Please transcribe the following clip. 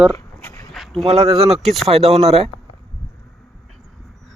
तर तुम्हाला त्याचा नक्कीच फायदा होणार आहे.